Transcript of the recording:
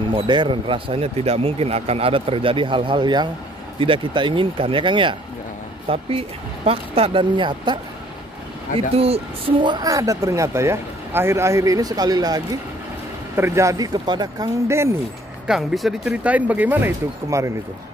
Modern rasanya tidak mungkin akan ada terjadi hal-hal yang tidak kita inginkan ya Kang ya. Ya. Tapi fakta dan nyata ada. Itu semua ada ternyata ya. Akhir-akhir ini sekali lagi terjadi kepada Kang Denny. Kang, bisa diceritain bagaimana itu kemarin itu?